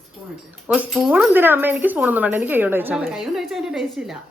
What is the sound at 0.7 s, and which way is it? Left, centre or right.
Speech, centre.